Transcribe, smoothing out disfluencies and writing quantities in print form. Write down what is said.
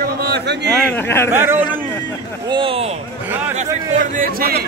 Sangi, Barolu, oh, Nasi Corneci.